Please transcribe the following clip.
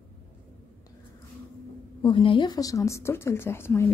وهنايا فاش غنسطرو حتى لتحت. المهم.